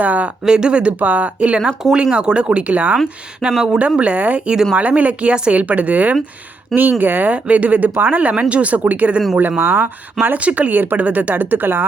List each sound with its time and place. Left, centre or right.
0.0 s speech: right
0.4 s speech: centre
0.9 s speech: right
7.3 s speech: right
9.6 s speech: right
10.2 s speech: right